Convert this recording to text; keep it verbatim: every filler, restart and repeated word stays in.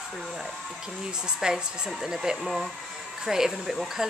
We were like, we can use the space for something a bit more creative and a bit more colourful.